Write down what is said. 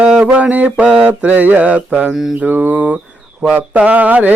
ಪತ್ರೆಯ ತಂದು ಒತ್ತಾರೆ.